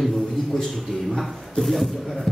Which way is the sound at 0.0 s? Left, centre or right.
Centre.